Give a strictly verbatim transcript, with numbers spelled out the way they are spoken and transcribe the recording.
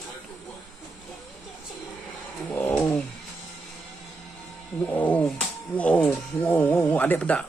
Wow. Wow. Wow. Wow. Wow. Adik pedak.